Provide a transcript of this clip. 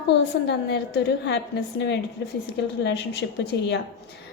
പേഴ്സന്റെ അന്നേരത്തെ ഒരു ഹാപ്പിനെസ്സിന് വേണ്ടിയിട്ടൊരു physical relationship ചെയ്യുക.